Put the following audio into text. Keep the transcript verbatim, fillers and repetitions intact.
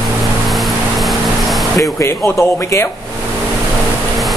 Điều khiển ô tô máy kéo.